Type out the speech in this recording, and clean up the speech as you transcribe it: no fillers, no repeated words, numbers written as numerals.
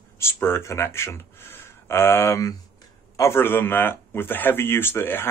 spur connection. Other than that, with the heavy use that it